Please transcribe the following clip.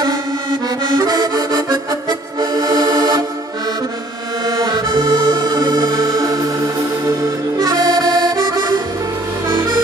(no speech)